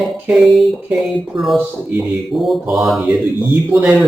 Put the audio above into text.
KK 플러스 1이고 더하기 얘도 2분의 1을.